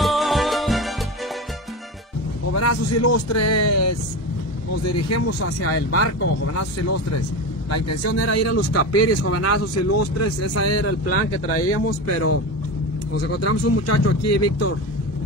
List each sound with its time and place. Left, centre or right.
0.0 s music: centre
2.5 s speech: left
7.7 s speech: left